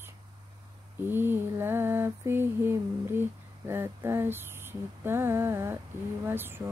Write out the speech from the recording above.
Ilafihim rihlatasy syita'i.